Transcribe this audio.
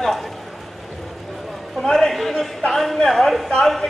हमारे हिंदुस्तान में हर साल।